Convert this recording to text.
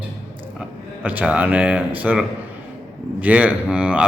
અચ્છા, અને સર, જે.